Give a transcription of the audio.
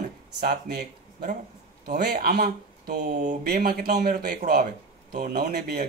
7 ને 1, બરાબર? તો હવે આમાં તો 2માં કેટલા ઉમેરો તો એકડો આવે? તો 9 ને 2.